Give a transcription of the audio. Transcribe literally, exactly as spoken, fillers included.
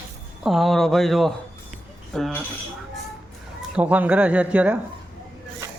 અમારો ભાઈ જો તોફાન કરે છે અત્યારે.